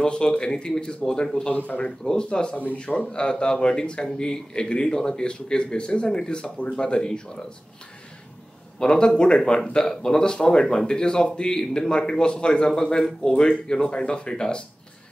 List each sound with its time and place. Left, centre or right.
0.0 s a man's voice: left
2.5 s a man's voice: left
3.1 s a man's voice: left
8.7 s a man's voice: left